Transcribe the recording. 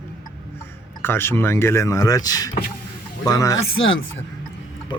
Karşımdan gelen araç bana Nasılsın?